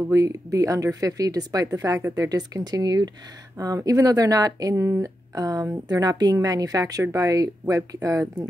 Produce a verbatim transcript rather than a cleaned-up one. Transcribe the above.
Be, be under fifty, despite the fact that they're discontinued. Um, even though they're not in, um, they're not being manufactured by web, uh,